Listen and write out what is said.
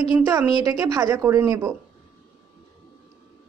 কিন্তু আমি এটাকে ভাজা করে নেব।